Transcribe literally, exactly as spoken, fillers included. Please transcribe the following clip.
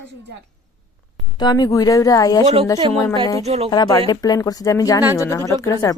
তো আমি ঘুরে ঘুরে আইয়া সন্ধ্যার সময় মানে তারা বার্থডে প্ল্যান করছে যে আমি জানিও না, হঠাৎ করে।